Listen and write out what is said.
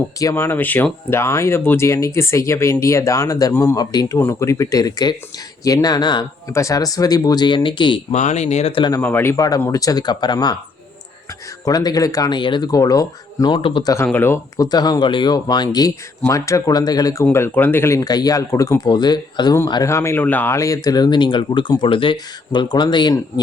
முக்கியமான விஷயம், இந்த ஆயுத பூஜை அன்னைக்கு செய்ய வேண்டிய தான தர்மம் அப்படின்ட்டு ஒன்று குறிப்பிட்டு இருக்குது. என்னன்னா, இப்போ சரஸ்வதி பூஜை அன்னைக்கு மாலை நேரத்தில் நம்ம வழிபாடை முடித்ததுக்கப்புறமா குழந்தைகளுக்கான எழுதுகோலோ நோட்டு புத்தகங்களோ புத்தகங்களையோ வாங்கி மற்ற குழந்தைகளுக்கு உங்கள் குழந்தைகளின் கையால் கொடுக்கும் போது, அதுவும் அருகாமையில் உள்ள ஆலயத்திலிருந்து நீங்கள் கொடுக்கும் பொழுது உங்கள் குழந்தையின்